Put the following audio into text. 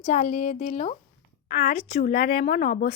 জ্বালিয়ে দিল। আর চুলার এমন অবস্থা।